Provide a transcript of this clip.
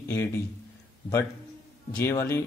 AD, but ये वाली।